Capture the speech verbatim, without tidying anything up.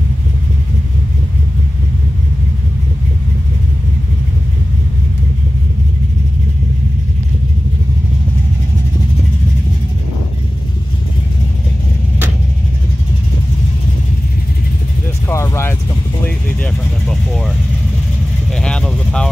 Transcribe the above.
This car rides completely different than before. It handles the power.